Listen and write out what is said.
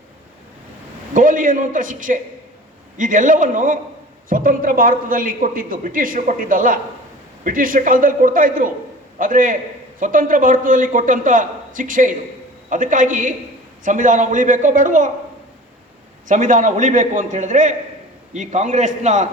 ಗೋಲಿ ಅನ್ನುವಂಥ ಶಿಕ್ಷೆ, ಇದೆಲ್ಲವನ್ನು ಸ್ವತಂತ್ರ ಭಾರತದಲ್ಲಿ ಕೊಟ್ಟಿದ್ದು, ಬ್ರಿಟಿಷರು ಕೊಟ್ಟಿದ್ದಲ್ಲ. ಬ್ರಿಟಿಷರ ಕಾಲದಲ್ಲಿ ಕೊಡ್ತಾ ಇದ್ರು, ಆದರೆ ಸ್ವತಂತ್ರ ಭಾರತದಲ್ಲಿ ಕೊಟ್ಟಂಥ ಶಿಕ್ಷೆ ಇದು. ಅದಕ್ಕಾಗಿ ಸಂವಿಧಾನ ಉಳಿಬೇಕೋ ಬೇಡವೋ? ಸಂವಿಧಾನ ಉಳಿಬೇಕು ಅಂತ ಹೇಳಿದ್ರೆ ಈ ಕಾಂಗ್ರೆಸ್ನ.